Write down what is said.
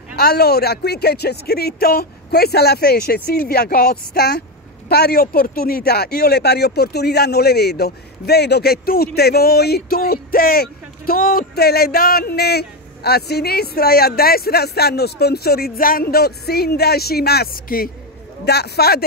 Allora, qui che c'è scritto, questa la fece Silvia Costa, pari opportunità. Io le pari opportunità non le vedo. Vedo che tutte voi, tutte le donne a sinistra e a destra stanno sponsorizzando sindaci maschi. Fate.